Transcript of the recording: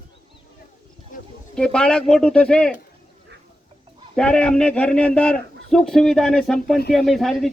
કે બાળક મોટું થશે ત્યારે અમને ઘરની અંદર સુખ સુવિધા અને સંપન્નથી અમે સારી રીતે.